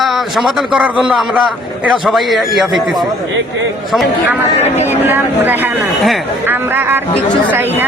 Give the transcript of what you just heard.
সমাধান করার জন্য আমরা এটা সবাই ইয়া চাইতেছি। আমাদের মেয়ের নাম রেহানা। আমরা আর কিছু চাই না।